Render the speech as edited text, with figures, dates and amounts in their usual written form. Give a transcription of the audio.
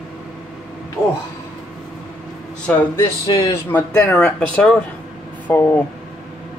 Oh, so this is my dinner episode for